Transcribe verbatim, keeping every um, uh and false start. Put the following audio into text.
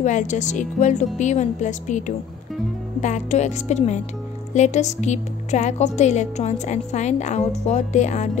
Adjust equal to P one plus P two. Back to experiment. Let us keep track of the electrons and find out what they are doing.